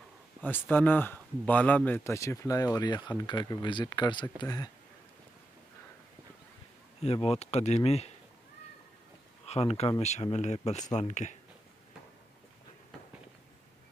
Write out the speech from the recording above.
आस्ताना बाला में तशरीफ़ लाए और ये खानका के विज़िट कर सकते हैं। ये बहुत क़दीमी खानका में शामिल है बल्तिस्तान के।